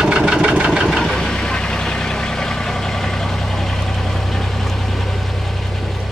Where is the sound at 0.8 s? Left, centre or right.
Centre.